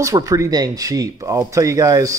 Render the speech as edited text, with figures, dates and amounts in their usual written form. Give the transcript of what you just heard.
Those were pretty dang cheap. I'll tell you guys